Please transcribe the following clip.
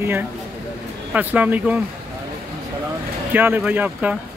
हैं। अस्सलाम वालेकुम, क्या हाल है भाई आपका?